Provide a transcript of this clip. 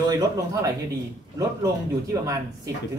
โดยลดลงเท่าไหร่จะดี ลดลงอยู่ที่ประมาณ 10ถึง